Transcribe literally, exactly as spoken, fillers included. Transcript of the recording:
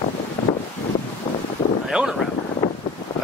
I own a router.